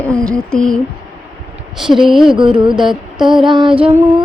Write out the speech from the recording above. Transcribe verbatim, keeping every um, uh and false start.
Aarti. Shri गुरुदत्तराजमू.